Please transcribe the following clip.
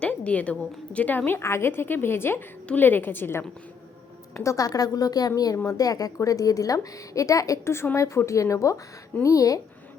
দিয়ে দেবো, যেটা আমি আগে থেকে ভেজে তুলে রেখেছিলাম। তো কাঁকড়াগুলোকে আমি এর মধ্যে এক এক করে দিয়ে দিলাম। এটা একটু সময় ফুটিয়ে নেব, নিয়ে।